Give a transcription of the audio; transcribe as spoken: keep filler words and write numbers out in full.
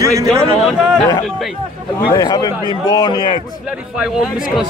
On Ahlul Bayt. They haven't been born yet. Clarify all misconceptions.